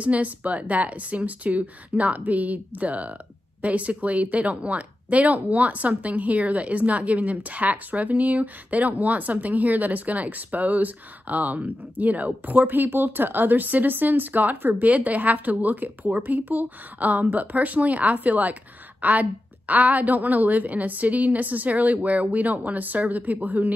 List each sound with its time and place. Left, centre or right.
0.0 s speech: right